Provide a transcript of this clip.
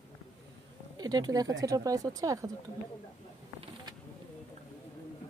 এটা একটু দেখাচ্ছি, এটার প্রাইস হচ্ছে 1000 টাকা।